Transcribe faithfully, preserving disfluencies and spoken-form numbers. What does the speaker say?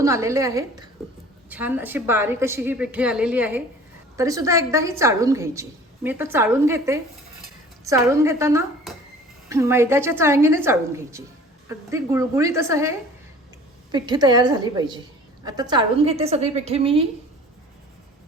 आलेले आहेत. छान अशी बारीक अशी ही पिठी आलेली आहे. तरीसुद्धा एकदा ही चाळून घ्यायची. मी आता चाळून घेते. चाळून घेताना मैद्याच्या चाळणीने चाळून घ्यायची. अगदी गुळगुळीत असं हे पिठी तयार झाली पाहिजे. आता चाळून घेते सगळी पिठी मी.